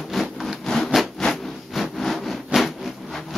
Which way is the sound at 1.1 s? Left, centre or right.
Centre.